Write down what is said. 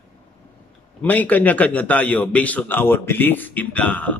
May kanya-kanya tayo based on our belief in the